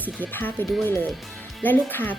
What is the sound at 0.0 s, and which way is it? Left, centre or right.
Speech, left.